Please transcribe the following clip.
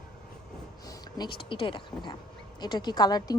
Next এটাই দেখান। হ্যাঁ, এটা কি কালার তিন